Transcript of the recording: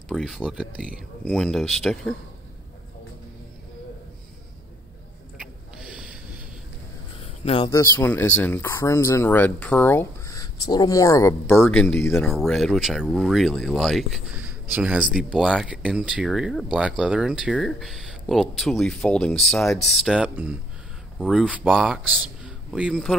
Brief look at the window sticker. Now this one is in crimson red pearl. It's a little more of a burgundy than a red, which I really like. This one has the black interior, black leather interior, little Thule folding side step and roof box. We even put